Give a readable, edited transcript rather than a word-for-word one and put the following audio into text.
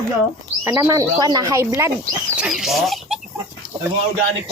Ano man, kuan na high blood. Ay, mga organic.